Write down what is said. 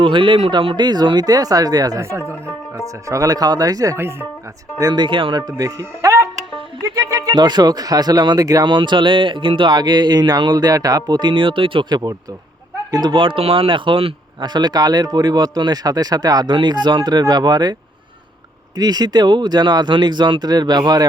হইলেই মোটামুটি জমিতে চাষ দেওয়া যায়। চাষ দেওয়া যায়। আচ্ছা, সকালে খাওয়া দাওয়া হয়েছে? হয়েছে। আচ্ছা, দেন দেখি আমরা একটু দেখি। দর্শক, আসলে আমাদের গ্রাম অঞ্চলে কিন্তু আগে এই নাঙল দেওয়াটা প্রতিনিয়তই চোখে পড়তো, কিন্তু বর্তমান এখন আসলে কালের পরিবর্তনের সাথে সাথে আধুনিক যন্ত্রের ব্যবহারে কৃষিতেও যেন আধুনিক যন্ত্রের ব্যবহার।